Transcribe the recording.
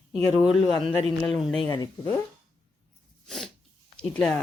ఇక రోళ్ళు అందరి ఇళ్ళలో ఉండేవి కదా ఇప్పుడు. ఇట్లా.